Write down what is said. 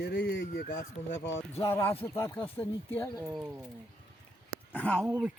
এই গাছ কোন জায়গায় পাওয়া? যার আছে তার কাছ থেকে নিতে হবে। ও। আমার।